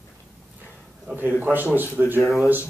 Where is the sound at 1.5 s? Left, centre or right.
Right.